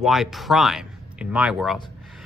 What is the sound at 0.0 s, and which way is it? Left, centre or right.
Speech, centre.